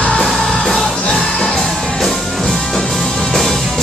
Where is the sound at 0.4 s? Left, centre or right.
Centre.